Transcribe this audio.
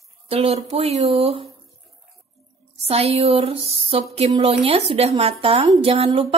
Telur puyuh. Sayur sup kimlonya sudah matang. Jangan lupa